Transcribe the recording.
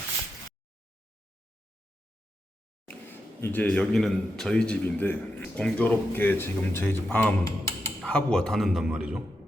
이제 여기는 저희 집인데 공교롭게 지금 저희 집 방화문 하부가 닫는단 말이죠.